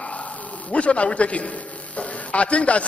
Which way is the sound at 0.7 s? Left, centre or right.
Left.